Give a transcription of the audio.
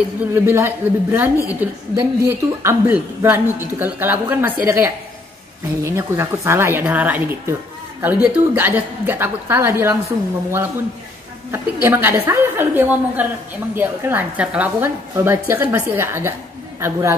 Itu lebih berani gitu, dan dia itu ambil berani gitu. Kalau aku kan masih ada kayak, nah ini aku takut salah ya, udah Rara aja gitu. Kalau dia tuh gak takut salah, dia langsung ngomong, walaupun tapi emang gak ada salah kalau dia ngomong karena emang dia kan lancar. Kalau aku kan kalau baca kan pasti agak ragu-ragu.